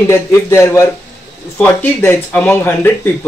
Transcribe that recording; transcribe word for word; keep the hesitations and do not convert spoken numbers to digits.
India, if there were forty deaths among hundred people.